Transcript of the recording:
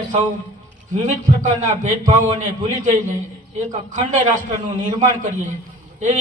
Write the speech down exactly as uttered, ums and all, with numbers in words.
સૌ વિવિધ પ્રકારના ભેદભાવોને ભૂલી જઈને એક અખંડ રાષ્ટ્રનું નિર્માણ કરીએ એવી.